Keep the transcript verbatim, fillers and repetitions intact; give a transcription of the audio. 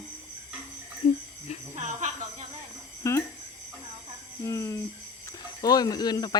หาวคักดอกยามแรก หึ หาวคัก อืม โอ้ย มืออื่นต้องไป